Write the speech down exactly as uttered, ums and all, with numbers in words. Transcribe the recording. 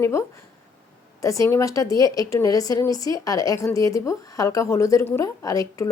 নিব। তা চিংড়ি মাছটা দিয়ে একটু নেড়ে ছেড়ে নিচ্ছি। আর এখন দিয়ে দিব হালকা হলুদের গুঁড়ো আর একটু।